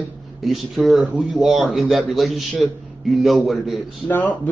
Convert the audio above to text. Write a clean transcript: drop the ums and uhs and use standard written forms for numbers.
and you're secure who you are in that relationship, you know what it is. No,